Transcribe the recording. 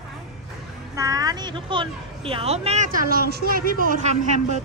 นะนี่ทุกคนเดี๋ยวแม่จะลองช่วยพี่โบทำแฮมเบอร์